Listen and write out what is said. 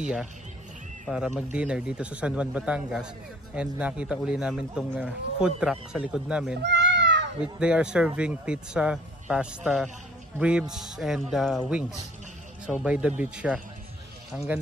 Para mag-dinner dito sa San Juan, Batangas, and nakita uli namin tong food truck sa likod namin, which they are serving pizza, pasta, ribs and wings. So by the beach siya. Ang ganda.